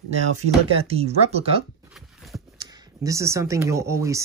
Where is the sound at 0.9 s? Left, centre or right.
Centre.